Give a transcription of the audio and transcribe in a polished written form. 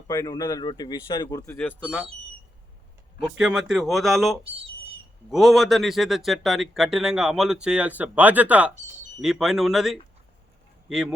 పైన ఉన్నదన్నటువంటి విషయాన్ని గుర్తు చేస్తున్నా. ముఖ్యమంత్రి హోదాలో గోవధ నిషేధ చట్టాన్ని కఠినంగా అమలు చేయాల్సిన బాధ్యత నీ పైన ఉన్నది. ఈ